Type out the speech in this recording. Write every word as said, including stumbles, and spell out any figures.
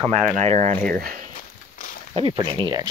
Come out at night around here. That'd be pretty neat, actually.